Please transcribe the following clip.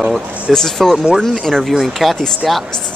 This is Philip Morton interviewing Kathy